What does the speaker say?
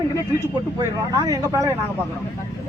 இங்கே கிழிச்சு போட்டு போயிடுறோம். நாங்க எங்க வேலையை நாங்க பாக்குறோம்.